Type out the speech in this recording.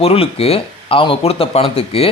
பொருளுக்கு அவங்க கொடுத்த பணத்துக்கு.